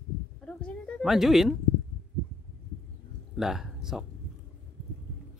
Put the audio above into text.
Aduh, kesini tuh. Majuin. Dah, sok.